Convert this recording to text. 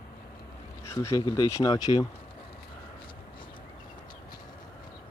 Şu şekilde içini açayım.